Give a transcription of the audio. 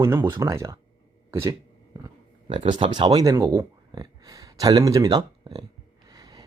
있는 모습은 아니잖아. 그지? 네, 그래서 답이 4번이 되는 거고. 네. 잘 낸 문제입니다. 네.